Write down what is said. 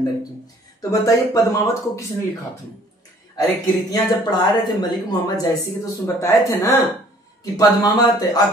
की। तो बताइए पद्मावत को किसने लिखा था? अरे कृतियां जब पढ़ा रहे थे मलिक मोहम्मद जायसी के तो उसमें बताए थे ना कि पद्मावत।